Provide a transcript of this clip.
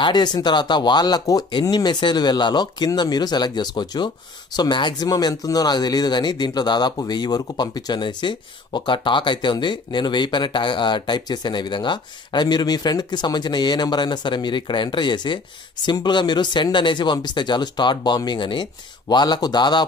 Add చేసిన తర్వాత వాళ్లకు ఎన్ని మెసేజ్లు వెళ్ళాలో కింద మీరు సెలెక్ట్ చేసుకోవచ్చు. సో మ్యాక్సిమం ఎంత ఉందో నాకు తెలియదు, కానీ దీంట్లో దాదాపు 1000 వరకు పంపించు అనేసి ఒక టాక్ అయితే ఉంది. నేను 1000 పైన టైప్ చేసాను ఈ విధంగా. అలాగే మీరు మీ ఫ్రెండ్కి సంబంధించిన ఏ నెంబర్ అయినా సరే మీరు ఇక్కడ ఎంటర్ చేసి సింపుల్గా మీరు సెండ్ అనేసి పంపిస్తే చాలు, స్టార్ట్ బాంబింగ్ అని. వాళ్లకు దాదాపు